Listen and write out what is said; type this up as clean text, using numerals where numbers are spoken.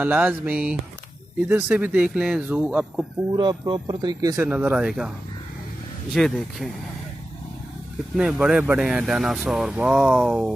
लाजमी। इधर से भी देख लें, ज़ू आपको पूरा प्रॉपर तरीके से नज़र आएगा। ये देखें कितने बड़े बड़े हैं डायनासोर, वाह।